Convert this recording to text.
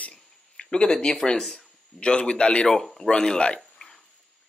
Look at the difference just with that little running light.